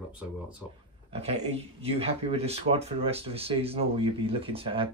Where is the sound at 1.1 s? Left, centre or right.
Centre.